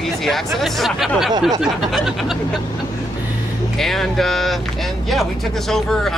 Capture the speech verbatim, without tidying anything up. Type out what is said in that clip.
Easy access. And, uh, and yeah, we took this over.